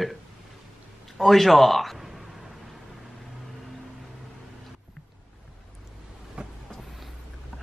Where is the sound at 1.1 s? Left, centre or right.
Centre.